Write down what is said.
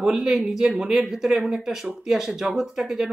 বললেই নিজের মনের ভেতরে এমন একটা শক্তি আসে, জগৎটাকে যেন।